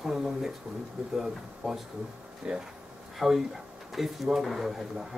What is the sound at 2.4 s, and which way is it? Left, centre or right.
Speech, centre.